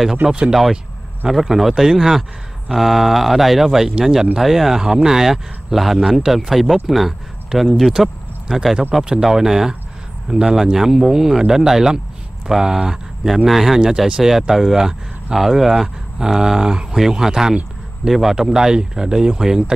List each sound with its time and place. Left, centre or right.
0.2 s speech: right
0.5 s speech: centre
8.9 s speech: centre